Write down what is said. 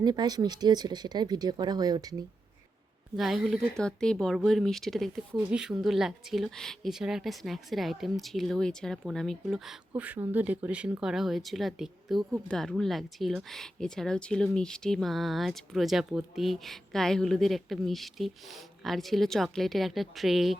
পায়েস মিষ্টিও ছিল, সেটার ভিডিও করা হয়ে ওঠেনি। গায়ে হলুদের তত্ত্বে এই বর বউয়ের মিষ্টিটা দেখতে খুবই সুন্দর লাগছিল। এছাড়া একটা স্ন্যাক্সের আইটেম ছিল। এছাড়া প্রণামীগুলো খুব সুন্দর ডেকোরেশন করা হয়েছিল আর দেখতেও খুব দারুণ লাগছিল। এছাড়াও ছিল মিষ্টি মাছ, প্রজাপতি, গায়ে হলুদের একটা মিষ্টি, আর ছিল চকলেটের একটা ট্রে।